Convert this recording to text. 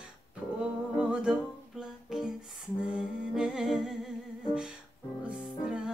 Pod oblake snene.